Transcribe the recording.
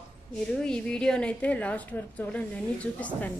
మీరు ఈ వీడియోనైతే లాస్ట్ వరకు చూడండి, అన్నీ చూపిస్తాను.